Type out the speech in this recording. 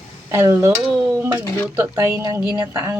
Hello! Magluto tayo ng ginataang